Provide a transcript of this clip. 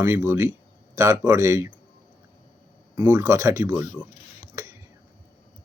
আমি বলি, তারপরে এই মূল কথাটি বলবো।